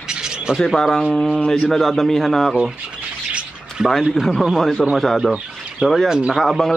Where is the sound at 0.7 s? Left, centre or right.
Centre.